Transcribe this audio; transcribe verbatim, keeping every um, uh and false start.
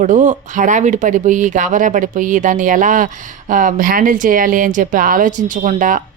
హడావిడి పడిపోయి, గాబరా పడిపోయి దాన్ని ఎలా హ్యాండిల్ చేయాలి అని చెప్పి ఆలోచించకుండా.